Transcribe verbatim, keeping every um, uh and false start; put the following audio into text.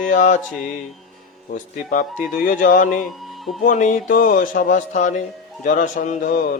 আছে। হস্তি প্রাপ্তি দুইজনে উপনীত সভাস্থানে, জরাসন্ধ।